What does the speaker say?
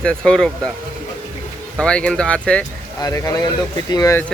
সৌরভ দা, সবাই কিন্তু আছে। আর এখানে কিন্তু ফিটিং হয়েছে।